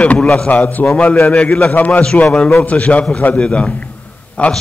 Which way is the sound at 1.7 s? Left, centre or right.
Left.